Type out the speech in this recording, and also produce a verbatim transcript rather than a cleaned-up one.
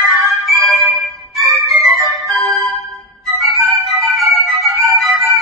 (no speech)